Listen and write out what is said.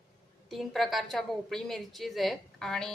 3 प्रकारच्या भोपळी मिरचीज आहेत आणि.